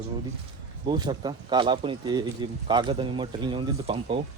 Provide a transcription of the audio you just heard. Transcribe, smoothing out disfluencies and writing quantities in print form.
बघू शकता, काल आपण इथे जे कागद आणि मटेरियल नेऊन दिलं पंपावर.